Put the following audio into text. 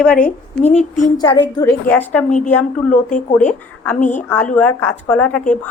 এবারে মিনিট 3-4 ধরে গ্যাসটা মিডিয়াম টু লোতে করে আমি আলু আর কাঁচকলাটাকে।